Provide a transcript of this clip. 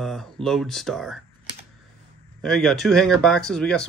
Lodestar. There you go, two hanger boxes. We got some